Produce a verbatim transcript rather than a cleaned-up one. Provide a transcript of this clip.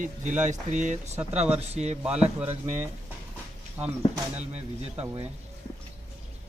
जिला स्तरीय सत्रह वर्षीय बालक वर्ग में हम फाइनल में विजेता हुए हैं।